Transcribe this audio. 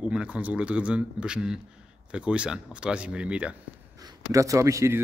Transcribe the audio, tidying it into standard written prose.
Oben in der Konsole drin sind, ein bisschen vergrößern auf 30 mm. Und dazu habe ich hier diese